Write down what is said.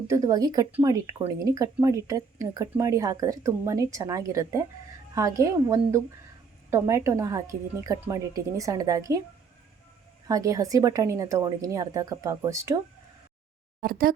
ಉದ್ದುದ್ದವಾಗಿ cut ಮಾಡಿ ಇಟ್ಕೊಂಡಿದ್ದೀನಿ. Cut ಮಾಡಿ ಹಾಕಿದ್ರೆ ತುಂಬಾ ಚೆನ್ನಾಗಿರುತ್ತೆ. ಹಾಗೆ ಒಂದು ಟೊಮ್ಯಾಟೊನ ಹಾಕಿದ್ದೀನಿ, ಕಟ್ ಮಾಡಿಟ್ಟಿದ್ದೀನಿ ಸಣ್ಣದಾಗಿ. ಹಾಗೆ ಹಸಿ ಬಟಾಣಿನ ತೊಗೊಂಡಿದ್ದೀನಿ ಅರ್ಧ ಕಪ್ ಆಗುವಷ್ಟು. ಅರ್ಧ.